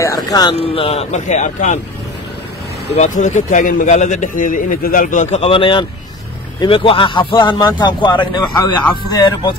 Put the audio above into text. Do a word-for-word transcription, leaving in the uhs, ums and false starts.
Arkaan markay arkaan dhibaatada ka taagan magaalada dhexdeeda inay dadaal badan ka qabanayaan. Iminka waxaan xaafadahan maanta aan ku aragnay waxaa weeye xaafadaha airport.